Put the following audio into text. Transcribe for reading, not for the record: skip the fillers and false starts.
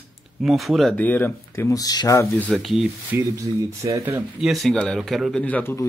Uma furadeira, temos chaves aqui, Phillips e etc. E assim, galera, eu quero organizar tudo.